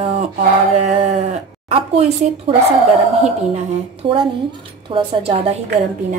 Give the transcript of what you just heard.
और आपको इसे थोड़ा सा गर्म ही पीना है, थोड़ा नहीं, थोड़ा सा ज़्यादा ही गर्म पीना।